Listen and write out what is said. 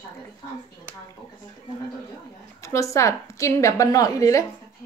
รสชาติกินแบบบ้านนอกอีหลีเลย